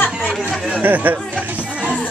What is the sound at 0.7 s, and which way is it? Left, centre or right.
Chatter, right.